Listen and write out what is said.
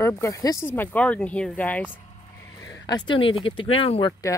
This is my garden here, guys. I still need to get the ground worked up.